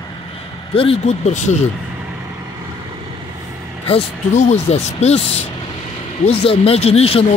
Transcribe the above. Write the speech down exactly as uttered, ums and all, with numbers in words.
Very good precision. It has to do with the space, with the imagination.